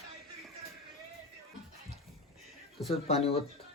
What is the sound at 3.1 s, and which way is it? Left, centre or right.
Speech, centre.